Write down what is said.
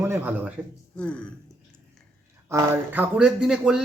মনে ভালোবাসে। আর ঠাকুরের দিনে করলে।